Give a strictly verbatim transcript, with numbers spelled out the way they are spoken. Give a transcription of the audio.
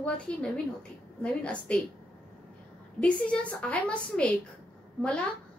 सुरुवात ही नवीन होते, नवीन असते. Decisions I must make, मला.